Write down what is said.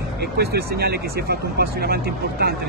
E questo è il segnale che si è fatto un passo in avanti importante.